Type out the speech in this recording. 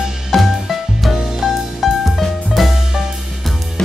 (no speech)